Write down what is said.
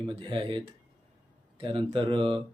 मध्ये आहेत. त्यानंतर.